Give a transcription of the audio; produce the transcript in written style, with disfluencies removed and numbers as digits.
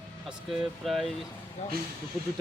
আজকে প্রায় দুপুর 2টা।